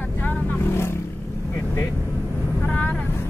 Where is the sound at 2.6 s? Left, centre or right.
Left.